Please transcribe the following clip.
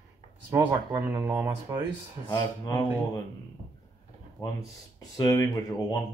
Smells like lemon and lime, I suppose. I have no more than one serving, which or one.